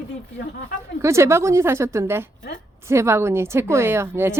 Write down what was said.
그 제 바구니 사셨던데. 제 바구니 제 거예요. 네.